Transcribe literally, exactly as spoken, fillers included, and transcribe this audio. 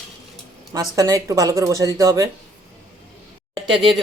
মাঝখানে একটু ভালো করে বসে দিতে হবে। একটা দিয়ে।